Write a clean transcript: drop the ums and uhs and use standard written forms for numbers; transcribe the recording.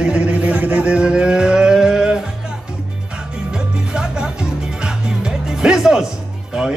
¿Listos?